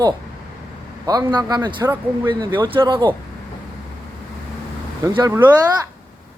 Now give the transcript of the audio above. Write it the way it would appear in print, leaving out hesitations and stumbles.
방랑 가면 철학 공부했는데 어쩌라고? 경찰 불러!